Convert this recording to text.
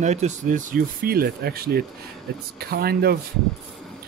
Notice this, you feel it actually, it's kind of